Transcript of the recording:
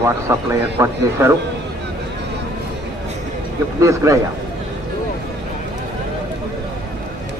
Water supply ఏర్పాటు చేశారు. Gift తీసుకురాయ్యా.